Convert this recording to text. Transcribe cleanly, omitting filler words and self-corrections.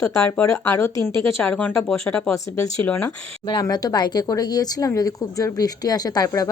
তো তারপরে আরও 3 থেকে 4 ঘন্টা বসাটা পসিবল ছিল না। এবার আমরা তো বাইকে করে গিয়েছিলাম, যদি খুব জোর বৃষ্টি আসে তারপর আবার।